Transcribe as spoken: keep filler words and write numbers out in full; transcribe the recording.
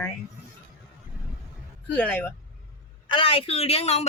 คืออะไรวะ อะไรคือเลี้ยงน้อง